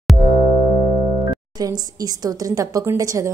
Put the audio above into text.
Friends, ఈ స్తోత్రం తప్పకుండా చదవండి.